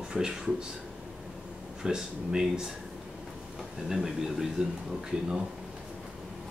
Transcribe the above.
Fresh fruits, fresh maize, and that may be the reason. Okay, now.